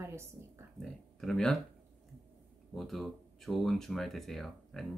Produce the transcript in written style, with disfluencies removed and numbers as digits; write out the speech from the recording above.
주말이었으니까. 네, 그러면 모두 좋은 주말 되세요. 안녕.